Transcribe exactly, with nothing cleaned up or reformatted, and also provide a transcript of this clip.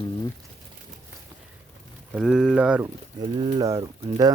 എല്ലാവരും ഉണ്ട്, എല്ലാവരും. എന്റെ.